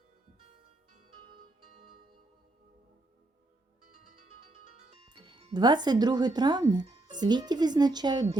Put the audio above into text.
22 травня в світі відзначають.